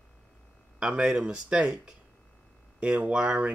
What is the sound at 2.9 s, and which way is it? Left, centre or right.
Speech, right.